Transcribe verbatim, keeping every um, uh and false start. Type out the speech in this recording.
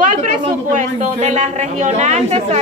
Al presupuesto de la regional de